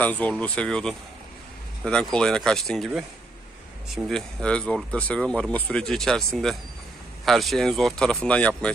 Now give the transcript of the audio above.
Sen zorluğu seviyordun. Neden kolayına kaçtın gibi. Şimdi evet, zorlukları seviyorum. Arınma süreci içerisinde her şeyi en zor tarafından yapmaya